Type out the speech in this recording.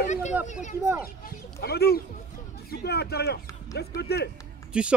Amadou, tu fais quoi à l'intérieur? Laisse côté. Tu sors.